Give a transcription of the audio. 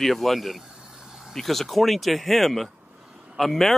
Of London. Because according to him, America.